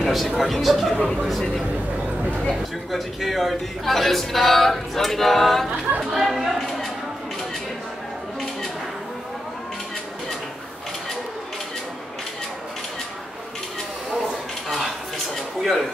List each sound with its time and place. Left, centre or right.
0.0 s a man's voice: centre
2.5 s a man's voice: centre
5.7 s speech: right
6.0 s a man's voice: centre
6.6 s a sound: centre
15.6 s speech: centre